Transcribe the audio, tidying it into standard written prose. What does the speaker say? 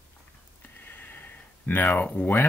Now, when